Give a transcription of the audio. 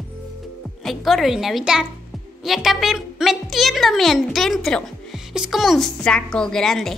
El gorro de Navidad y acabé metiéndome adentro. Es como un saco grande.